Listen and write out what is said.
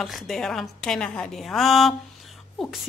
الخضيره نقيناها ليها.